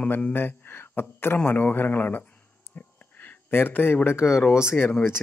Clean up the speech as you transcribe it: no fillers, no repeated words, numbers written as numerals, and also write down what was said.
തന്നെ അത്ര മനോഹരങ്ങളാണ്. നേരത്തെ ഇവിടെയൊക്കെ റോസയായിരുന്നു വെച്ച്.